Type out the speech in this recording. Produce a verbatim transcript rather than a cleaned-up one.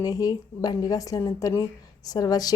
ही भांडी घासल्यानंतर सर्वात.